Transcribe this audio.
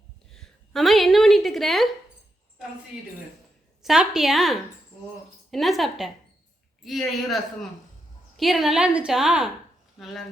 அம்மா, என்ன பண்ணிட்டு இருக்கிற? சாப்பிட்டியா? ஓ. என்ன சாப்பிட்ட? கீரையும் ரசமும். கீரை நல்லா இருந்துச்சா? நல்லா.